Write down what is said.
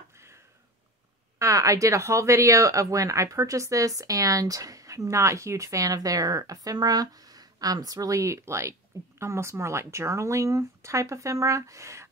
I did a haul video of when I purchased this, and I'm not a huge fan of their ephemera. It's really like almost more like journaling type ephemera.